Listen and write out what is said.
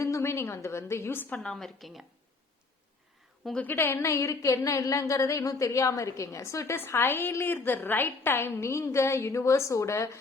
இருந்துமே நீங்க வந்து யூஸ் பண்ணாம இருக்கீங்க. உங்ககிட்ட என்ன இருக்கு, என்ன இல்லைங்கிறதே இன்னும் தெரியாம இருக்கீங்க. So it is highly the right time நீங்க யூனிவர்ஸோட.